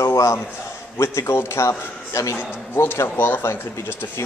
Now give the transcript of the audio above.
So with the Gold Cup, I mean, World Cup qualifying could be just a few